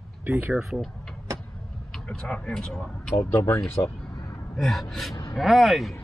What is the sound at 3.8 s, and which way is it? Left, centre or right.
Speech, left.